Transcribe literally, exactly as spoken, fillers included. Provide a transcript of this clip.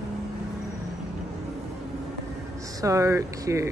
So cute.